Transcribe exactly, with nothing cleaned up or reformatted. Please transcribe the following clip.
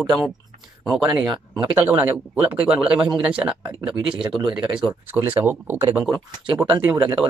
Ka mo mga kuan ni mga pital ka una, wala po kay kuan, wala kay mahimong ginansya na. Di na pwede sige sa tudlo, di ka ka score. Scoreless ka mo, ug ka bangko, no. So importante mo ginatawag.